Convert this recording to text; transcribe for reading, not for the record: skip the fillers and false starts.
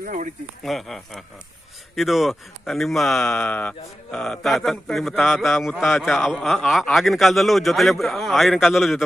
ಹೊಡಿತೀವಿ. ಇದು ನಿಮ್ಮ ತಾತ ಮುತ್ತಾತ ಆಗಿನ ಕಾಲದಲ್ಲೂ ಜೊತೆಲೆ, ಆಗಿನ ಕಾಲದಲ್ಲೂ ಜೊತೆ.